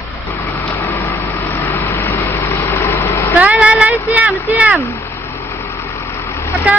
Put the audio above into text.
来来来，siam siam.